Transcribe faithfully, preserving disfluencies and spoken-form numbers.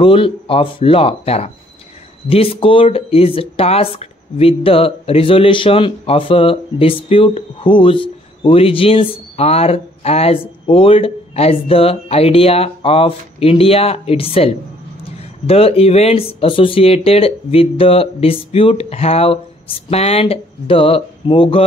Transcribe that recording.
Rule of law para. This court is tasked with the resolution of a dispute whose origins are as old as the idea of India itself. The events associated with the dispute have spanned the Mughal.